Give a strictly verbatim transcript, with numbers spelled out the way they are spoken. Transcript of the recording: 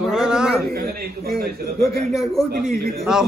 نا۔ دوتری نال اوہ بلی۔